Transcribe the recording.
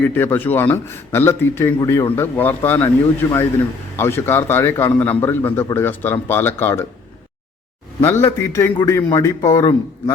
കിട്ടിയ പശുവാണ്. നല്ല തീറ്റയും കുടിയുണ്ട്. വളർത്താൻ അനുയോജ്യമായ ഇതിന് ആവശ്യക്കാർ താഴെ കാണുന്ന നമ്പറിൽ ബന്ധപ്പെടുക. സ്ഥലം പാലക്കാട്. നല്ല തീറ്റയും കുടിയും മടി പവറും.